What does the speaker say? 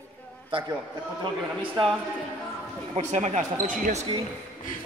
Tak jo, tak pojďte holky na místa. Pojď sem, ať nás natočíš hezky.